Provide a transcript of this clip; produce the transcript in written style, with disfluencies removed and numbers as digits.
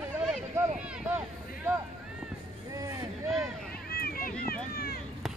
Dale, apretalo, apretá, apretá. Bien, bien.